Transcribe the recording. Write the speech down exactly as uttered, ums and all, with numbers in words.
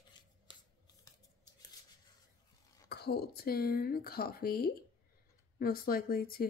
Colton Coffee, most likely to